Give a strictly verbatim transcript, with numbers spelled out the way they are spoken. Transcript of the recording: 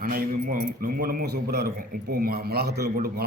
ஆனால் இது ரொம்ப ரொம்ப ரொம்ப சூப்பராக இருக்கும். உப்பு ம மிளகாத்தூள் போட்டு.